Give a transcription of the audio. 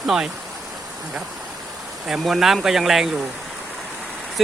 หน่อย นะครับ แต่มวลน้ำก็ยังแรงอยู่